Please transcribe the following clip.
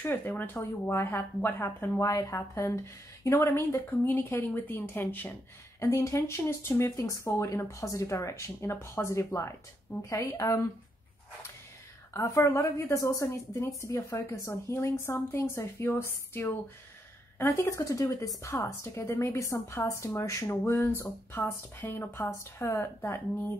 Truth. They want to tell you what happened, why it happened. You know what I mean? They're communicating with the intention. And the intention is to move things forward in a positive direction, in a positive light, okay? For a lot of you, there's also there needs to be a focus on healing something. So if you're still, and I think it's got to do with this past, okay? There may be some past emotional wounds or past pain or past hurt that needs